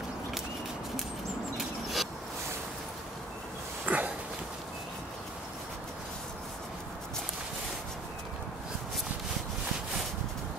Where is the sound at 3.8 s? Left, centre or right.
Right.